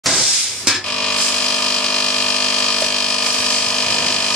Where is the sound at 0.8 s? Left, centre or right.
Centre.